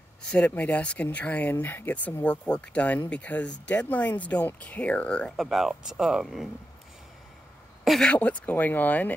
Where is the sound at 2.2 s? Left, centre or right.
Centre.